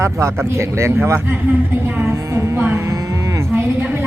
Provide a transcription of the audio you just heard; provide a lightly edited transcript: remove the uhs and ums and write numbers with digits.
ด พากันแข็งแรงแท้วะ อนันตยาสมหวัง ใช้ระยะเวลา